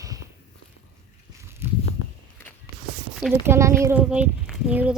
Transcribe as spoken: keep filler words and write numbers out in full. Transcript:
ಇದಕ್ಕೆಲ್ಲ ನೀರು ಹೋಗೈತೆ, ನೀರು.